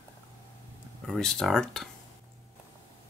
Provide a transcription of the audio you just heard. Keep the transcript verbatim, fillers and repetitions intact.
Restart.